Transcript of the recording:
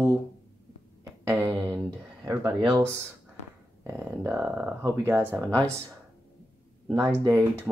And everybody else. And hope you guys have a nice, nice day tomorrow.